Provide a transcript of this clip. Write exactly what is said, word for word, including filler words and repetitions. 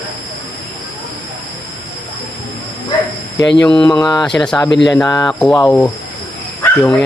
Yan yung mga sinasabi nila na kuwaw. Yung